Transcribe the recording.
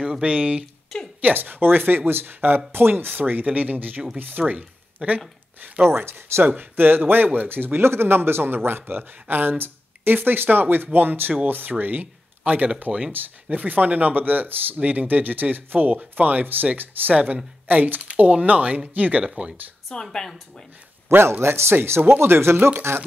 Would be 2. Yes, or if it was 0.3, the leading digit would be 3. Okay? Okay. All right, so the way it works is we look at the numbers on the wrapper, and if they start with 1, 2 or 3, I get a point. And if we find a number that's leading digit is 4, 5, 6, 7, 8 or 9, you get a point. So I'm bound to win. Well, let's see. So what we'll do is a look at